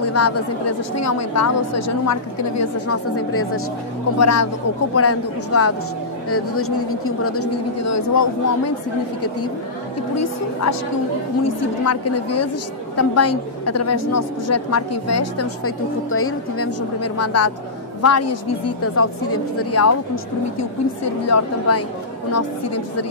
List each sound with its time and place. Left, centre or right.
0.0 s a woman's voice: left
10.1 s a woman's voice: left
11.8 s a woman's voice: left
21.3 s a woman's voice: left